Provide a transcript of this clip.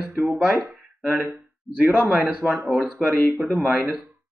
Two by എന്താണ്? Zero minus one whole square equal to minus.